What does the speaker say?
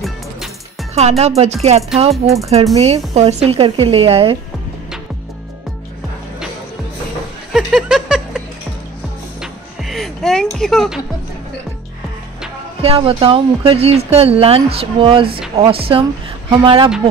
खाना बच गया था, वो घर में पार्सल करके ले आए। Thank you. क्या बताऊं, मुखर्जीज का lunch was awesome. हमारा।